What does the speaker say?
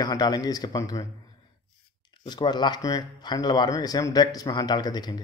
हाथ डालेंगे इसके पंख में। उसके बाद लास्ट में फाइनल बार में इसे हम डायरेक्ट इसमें हाथ डाल के देखेंगे।